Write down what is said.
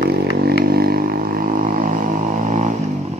(no speech)